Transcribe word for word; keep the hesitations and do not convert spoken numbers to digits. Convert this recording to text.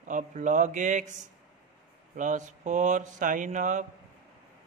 Of log x plus four sine of.